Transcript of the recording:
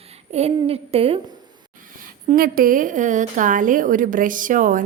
എന്നിട്ട് ഇങ്ങോട്ട് കാല് ഒരു ബ്രഷോ.